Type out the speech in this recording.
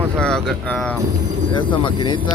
Vamos a esta maquinita.